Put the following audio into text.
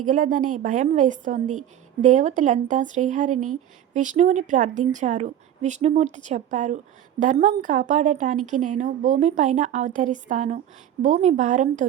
మిగలదనే భయం వేస్తోంది. దేవతలంతా శ్రీహరిని విష్ణువుని ప్రార్థించారు. విష్ణుమూర్తి చెప్పారు, ధర్మం కాపాడటానికి నేను భూమిపైన అవతరిస్తాను. భూమి భారం.